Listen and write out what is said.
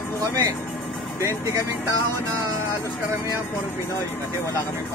Po kami. 20 kaming tao na halos karamihan puro Pinoy kasi wala kaming